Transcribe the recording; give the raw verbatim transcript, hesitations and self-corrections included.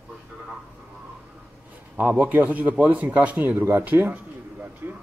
A, ok, evo sad ću da podesim kašnjenje drugačije.